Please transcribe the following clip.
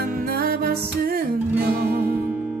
만나봤으면.